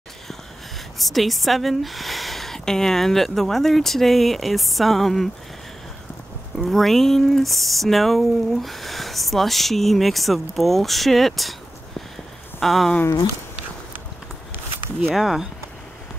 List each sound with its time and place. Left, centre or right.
0.9 s speech: centre
6.6 s speech: centre
12.5 s a sound: centre
15.0 s speech: centre